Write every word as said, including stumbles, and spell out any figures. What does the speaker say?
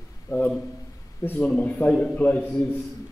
Um, this is one of my favourite places.